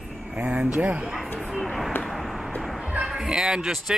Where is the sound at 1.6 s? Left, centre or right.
Centre.